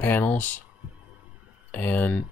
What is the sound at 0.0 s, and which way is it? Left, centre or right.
Speech, left.